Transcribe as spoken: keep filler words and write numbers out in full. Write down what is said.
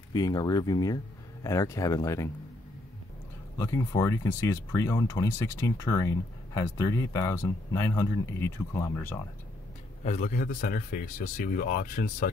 Being our rear view mirror and our cabin lighting. Looking forward, you can see his pre-owned twenty sixteen Terrain has thirty-eight thousand nine hundred eighty-two kilometers on it. As you look at the center face, you'll see we have options such